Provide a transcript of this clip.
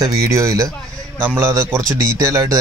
വീഡിയോയിൽ നമ്മളത് കുറച്ച് ഡീറ്റെയിൽ ആയിട്ട്.